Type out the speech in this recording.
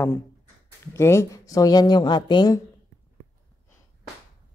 Okay? So, yan yung ating